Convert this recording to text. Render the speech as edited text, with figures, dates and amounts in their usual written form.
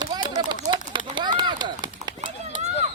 Забивати треба, хлопці, забивати треба.